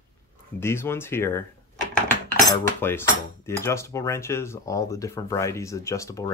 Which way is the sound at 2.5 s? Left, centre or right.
Centre.